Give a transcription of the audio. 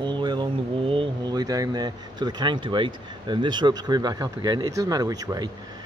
All the way along the wall, all the way down there to the counterweight, and this rope's coming back up again. It doesn't matter which way.